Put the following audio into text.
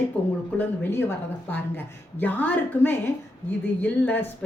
இப்போ உங்களுக்குள்ளேருந்து வெளியே வர்றதை பாருங்கள். யாருக்குமே இது இல்லை.